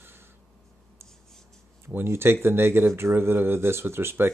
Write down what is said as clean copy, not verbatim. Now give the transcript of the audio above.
When you take the negative derivative of this with respect